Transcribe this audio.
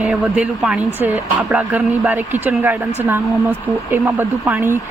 વધેલું પાણી છે, આપણા ઘરની બહાર કિચન ગાર્ડન છે નાનું અમસ્તું, એમાં બધું પાણી.